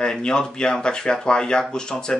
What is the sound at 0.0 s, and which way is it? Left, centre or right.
Speech, centre.